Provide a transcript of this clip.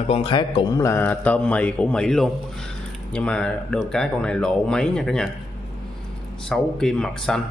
Con khác cũng là tôm mì của Mỹ luôn, nhưng mà được cái con này lộ máy nha cả nhà, 6 kim mặt xanh.